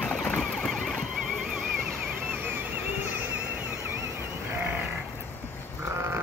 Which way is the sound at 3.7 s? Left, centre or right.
Right.